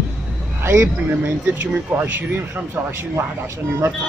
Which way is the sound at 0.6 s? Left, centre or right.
Right.